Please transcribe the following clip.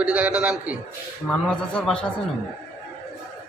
ওই জায়গাটার নাম কি? মানুয়া চাচার বাসা আছে না?